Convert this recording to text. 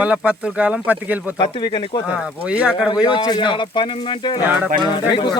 మళ్ళీ పత్తి కాలం పత్తికి వెళ్ళిపోతాం. పత్తి వీకనికి పోతారు. పోయి అక్కడ పోయి వచ్చేసినాం. పని ఉందంటే ఆడ పని ఉంటే మీకు.